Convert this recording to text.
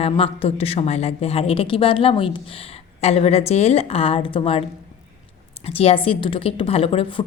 মাখতেও একটু সময় লাগবে। আর এটা কি বানলাম, ওই aloe vera gel আর তোমার চিয়া সিড দুটোকে একটু ভালো করে।